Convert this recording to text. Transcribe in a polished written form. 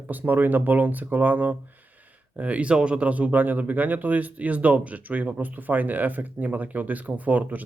Posmaruję na bolące kolano i założę od razu ubrania do biegania, to jest dobrze. Czuję po prostu fajny efekt, nie ma takiego dyskomfortu, że